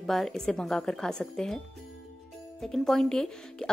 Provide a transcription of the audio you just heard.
बार इसे मंगा कर खा सकते हैं। सेकंड पॉइंट ये कि।